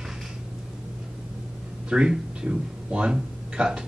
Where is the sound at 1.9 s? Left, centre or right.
Right.